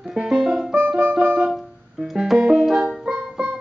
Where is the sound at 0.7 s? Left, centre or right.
Right.